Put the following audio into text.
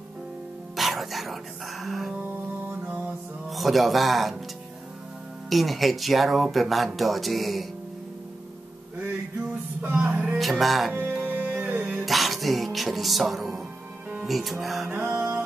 برادران من، خداوند این هدیه رو به من داده که من درد کلیسا رو می‌دونم.